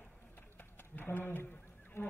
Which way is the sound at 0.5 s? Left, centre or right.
Left.